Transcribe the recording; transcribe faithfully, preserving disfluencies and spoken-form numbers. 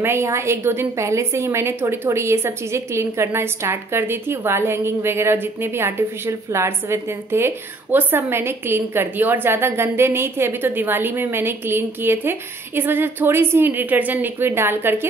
मैं यहाँ एक दो दिन पहले से ही मैंने थोड़ी थोड़ी ये सब चीजें क्लीन करना स्टार्ट कर दी थी। वॉल हैंगिंग वगैरह जितने भी आर्टिफिशियल फ्लावर्स थे वो सब मैंने क्लीन कर दिए और ज्यादा गंदे नहीं थे, अभी तो दिवाली में मैंने क्लीन किए थे, इस वजह से थोड़ी सी ही डिटर्जेंट लिक्विड डाल करके।